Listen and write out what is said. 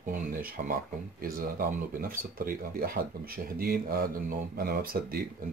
تكون ناجحة معكم إذا تعملوا بنفس الطريقة. في أحد المشاهدين قال إنه أنا ما بصدق.